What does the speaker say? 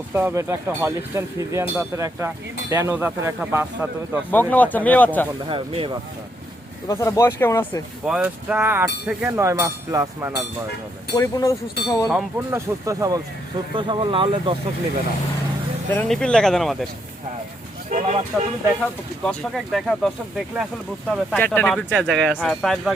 বুঝতে হবে এটা একটা হলস্টাইন ফ্রিজিয়ান জাতের একটা ড্যানো জাতের একটা বাচ্চা। তুমি দর্শকের বকনা বাচ্চা, মেয়ে বাচ্চা? হ্যাঁ, মেয়ে বাচ্চা। তো বাচ্চাটার বয়স কেমন আছে? বয়সটা 8 থেকে 9 মাস প্লাস মাইনাস বয়স হবে। পরিপূর্ণ তো সুস্থ সবল? সম্পূর্ণ সুস্থ সবল। সুস্থ সবল না হলে দর্শক নেবে না। সেটা নিপিল দেখা দেন আমাদের। হ্যাঁ, বাচ্চা তুমি দেখাও দর্শক, দেখাও, দর্শক দেখলে আসলে বুঝতে হবে। চারটা নিপিল চার জায়গায় আছে। হ্যাঁ, চার।